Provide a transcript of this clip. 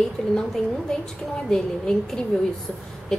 Ele não tem um dente que não é dele. É incrível isso. Ele